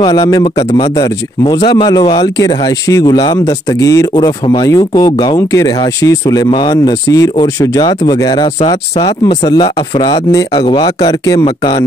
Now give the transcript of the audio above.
वाला में मुकदमा दर्ज। मौजा मालोवाल के रहायशी गुलाम दस्तगीर उर्फ हुमायूं को गांव के रहायशी सुलेमान, नसीर और शुजात वगैरह सात सात मुसल्लह अफराद ने अगवा करके मकान।